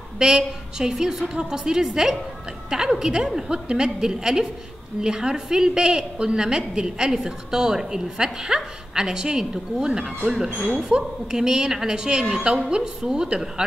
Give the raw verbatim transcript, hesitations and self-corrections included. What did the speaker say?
باء. شايفين صوتها قصير إزاي؟ طيب تعالوا كده نحط مد الألف لحرف الباء. قلنا مد الألف اختار الفتحة علشان تكون مع كل حروفه، وكمان علشان يطول صوت الحرف.